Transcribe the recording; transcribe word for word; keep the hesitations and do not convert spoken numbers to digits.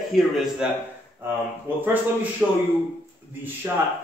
Here is that, um, well, first let me show you the shot.